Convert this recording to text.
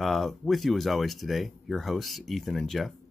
With you as always today, your hosts, Ethan and Jeff.